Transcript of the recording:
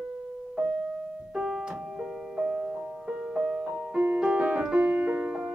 (no speech)